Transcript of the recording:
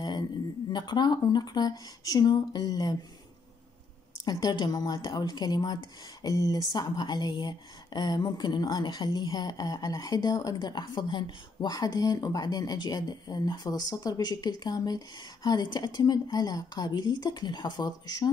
نقرأ ونقرأ شنو الترجمة مالته أو الكلمات الصعبة علي، ممكن إنه أنا أخليها على حدة وأقدر أحفظهن وحدهن، وبعدين أجي نحفظ السطر بشكل كامل. هذه تعتمد على قابليتك للحفظ، شلون.